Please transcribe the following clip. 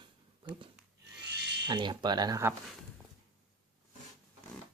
ปึ๊บ อันนี้เปิดแล้วนะครับ